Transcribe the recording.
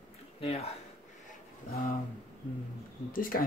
Now, this game.